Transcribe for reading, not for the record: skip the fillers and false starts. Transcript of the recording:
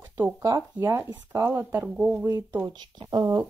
Кто как, я искала торговые точки.